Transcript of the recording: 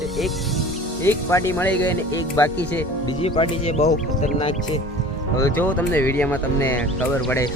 એક પાર્ટી મળી ગઈ અને એક બાકી છે. બીજી પાર્ટી છે બહુ ખતરનાક છે. હવે જો તમને વિડીયોમાં તમને ખબર પડે.